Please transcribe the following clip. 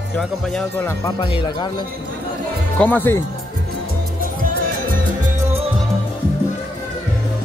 Que va acompañado con las papas y la carne. ¿Cómo así?